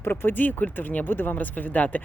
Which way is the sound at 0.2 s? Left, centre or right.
Left.